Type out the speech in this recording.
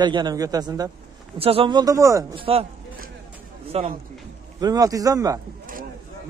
Kelganim ko'tarsin deb. Necha so'm bo'ldi bu, usta? Salom. 1600 danmi?